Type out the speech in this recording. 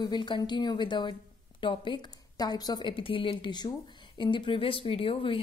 We will continue with our topic, types of epithelial tissue. In the previous video, we